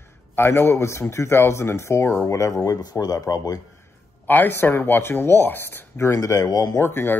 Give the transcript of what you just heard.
I know it was from 2004 or whatever, way before that probably. I started watching Lost during the day. While I'm working, I